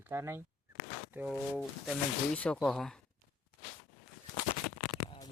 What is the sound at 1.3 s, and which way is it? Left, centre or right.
Speech, centre.